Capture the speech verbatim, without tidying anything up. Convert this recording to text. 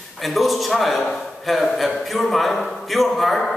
And those child have, have pure mind, pure heart.